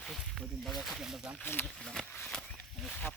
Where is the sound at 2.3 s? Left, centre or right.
Centre.